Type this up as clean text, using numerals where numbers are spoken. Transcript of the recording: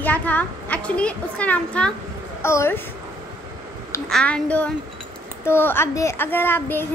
था, एक्चुअली उसका नाम था अर्श। एंड तो अब अगर आप देख।